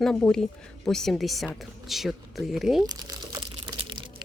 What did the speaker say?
Наборі по 74.